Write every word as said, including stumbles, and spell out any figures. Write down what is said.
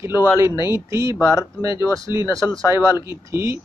Kilo वाली नहीं थी। भारत में जो असली नस्ल साहिवाल की थी।